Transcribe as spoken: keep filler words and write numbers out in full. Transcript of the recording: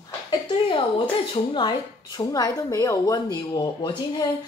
哎，对呀，我这从来从来都没有问你，我我今天。